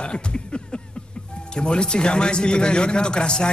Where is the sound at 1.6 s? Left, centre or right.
Left.